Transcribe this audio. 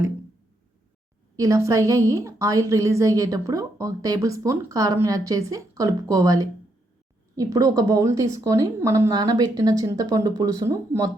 ఇలా ఫ్రై అయ్యి oil release అయ్యేటప్పుడు 1 టేబుల్ స్పూన్ కారం యాడ్ చేసి కలుపుకోవాలి. ఇప్పుడు ఒక బౌల్ తీసుకొని మనం నానబెట్టిన చింతపండు పులుసును మొత్తం.